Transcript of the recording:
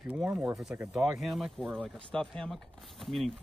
You warm, or if it's like a dog hammock or like a stuffed hammock, meaning